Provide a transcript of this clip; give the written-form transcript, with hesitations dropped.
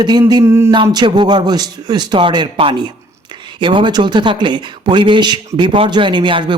দিন দিন নামছে ভূগর্ভ স্তরের পানি। এভাবে চলতে থাকলে পরিবেশ বিপর্যয় নেমে আসবে।